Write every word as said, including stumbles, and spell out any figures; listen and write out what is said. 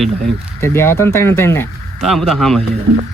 તે દેવા તો ને ત્રણ ત્રણ ને. તો આ બધા હામ છે.